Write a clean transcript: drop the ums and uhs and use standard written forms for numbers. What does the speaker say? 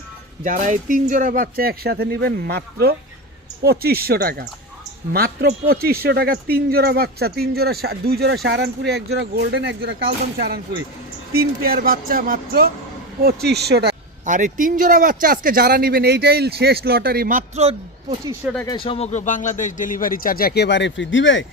যারা এই তিন জোড়া বাচ্চা একসাথে নেবেন মাত্র 2500 টাকা, মাত্র 2500 টাকা। তিন জোড়া বাচ্চা, তিন জোড়া, দুই জোড়া সাহারানপুরি, এক জোড়া গোল্ডেন, এক জোড়া কালদম সাহারানপুরি, তিন পেয়ার বাচ্চা মাত্র 2500 টাকা। আর এই তিন জোড়া বাচ্চা আজকে যারা নেবেন, এইটাই শেষ লটারি, মাত্র 2500 টাকায় সমগ্র বাংলাদেশ ডেলিভারি চার্জ একেবারে ফ্রি দিবে।